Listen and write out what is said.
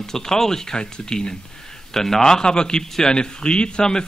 Zur Traurigkeit zu dienen. Danach aber gibt sie eine friedsame